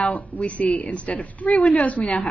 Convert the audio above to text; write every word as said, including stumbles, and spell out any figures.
We see instead of three windows, we now have